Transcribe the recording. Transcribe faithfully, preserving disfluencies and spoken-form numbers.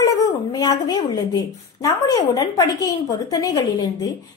உண்மையாகவே உள்ளது. நம்முடைய உடன்படிக்கையின் பொருத்தனைகளிலிருந்து.